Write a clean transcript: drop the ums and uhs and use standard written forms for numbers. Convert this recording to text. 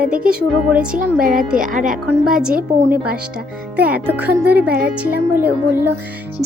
থেকে শুরু করেছিলাম বেড়াতে, আর এখন বাজে 4:45। তো এতক্ষণ ধরে বেড়াচ্ছিলাম বলে বললো।